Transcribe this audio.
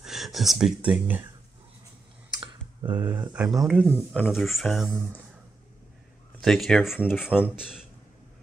This big thing. I mounted another fan to take air from the front.